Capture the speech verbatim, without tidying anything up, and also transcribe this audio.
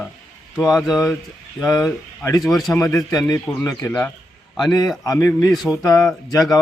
तो आज अ, या अडीच वर्षामध्येच त्यांनी पूर्ण केला आणि आम्ही मी स्वतः ज्या गावात.